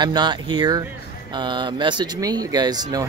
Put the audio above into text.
I'm not here, message me. You guys know